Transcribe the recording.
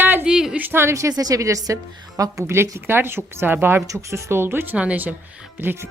Geldi. 3 tane bir şey seçebilirsin. Bak bu bileklikler de çok güzel. Barbie çok süslü olduğu için anneciğim. Bileklik.